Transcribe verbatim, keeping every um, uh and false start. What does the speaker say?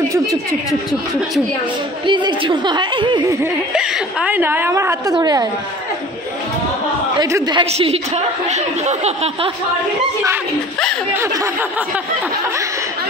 চুপ চুপ চুপ চুপ চুপ চুপ চুপ, প্লিজ একটু আয়, আয় না, আয়, আমার হাতটা ধরে আয়, একটু দেখ সিঁড়িটা।